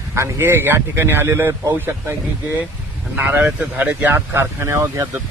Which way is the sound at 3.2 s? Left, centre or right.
Right.